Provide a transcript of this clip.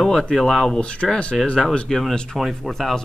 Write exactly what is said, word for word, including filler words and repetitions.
What the allowable stress is. That was given as twenty-four thousand.